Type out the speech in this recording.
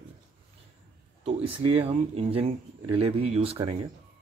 तो इसलिए हम इंजन रिले भी यूज़ करेंगे।